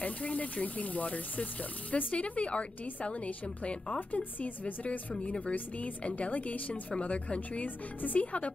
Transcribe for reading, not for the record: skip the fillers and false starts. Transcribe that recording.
Entering the drinking water system. The state-of-the-art desalination plant often sees visitors from universities and delegations from other countries to see how the